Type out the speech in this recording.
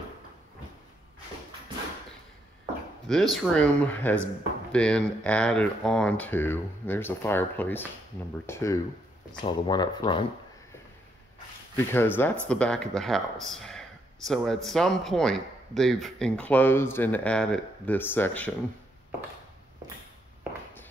This room has been added on to. There's a fireplace, number 2. Saw the one up front. Because that's the back of the house. So at some point, they've enclosed and added this section.